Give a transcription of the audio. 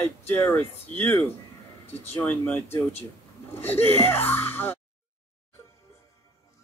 I dareth you to join my dojo. Yeah!